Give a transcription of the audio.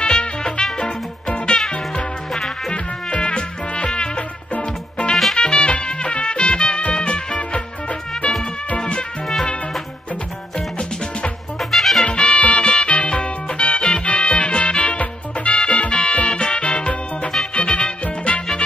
(no speech)